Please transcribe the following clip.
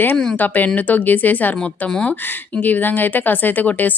ఇంకా పెన్నుతో గీసేసారు మొత్తము. ఇంక ఈ విధంగా అయితే కస అయితే కొట్టేసి.